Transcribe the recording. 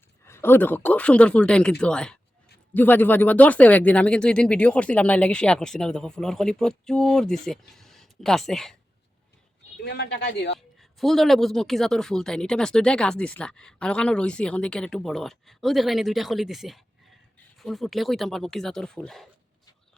ও দেখো, খুব সুন্দর ফুল টাইম কিন্তু হয়, জুপা জুপা জুপা ধরছেও একদিন। আমি কিন্তু এদিন ভিডিও করছিলাম না, লাগে শেয়ার করছি না। দেখো, ফুলের কলি প্রচুর দিছে গাছে। তুমি আমার টাকা দিও। ফুল ধরলে বুঝবো কি জাতর ফুল তাই। এটা মেস্তর দিয়ে গাছ দিছিলা আর ওখানে রইছি, এখন দেখি আর একটু বড়। আর ও দেখলাই দুইটা কলি দিছে। ফুল ফুটলে কইতাম পারবো কি জাতর ফুল।